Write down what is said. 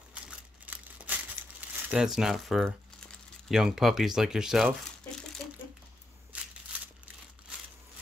That's not for young puppies like yourself.